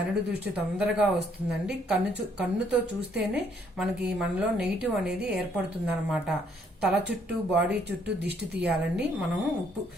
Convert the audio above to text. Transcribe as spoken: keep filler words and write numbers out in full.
నరుడు దృష్టి తొందరగా వస్తుందండి. కన్ను చూ- కన్నుతో చూస్తేనే మనకి మనలో నెగిటివ్ అనేది ఏర్పడుతుందన్నమాట. తల చుట్టూ, బాడీ చుట్టూ దిష్టి తీయాలండి. మనం ఉప్పు.